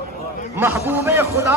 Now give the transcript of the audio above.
महबूब खुदा।